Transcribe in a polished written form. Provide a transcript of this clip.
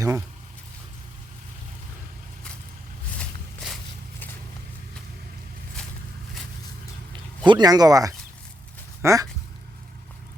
ขุดหยังก็ว่า ฮะ?